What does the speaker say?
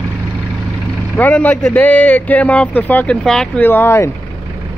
Running like the day it came off the fucking factory line.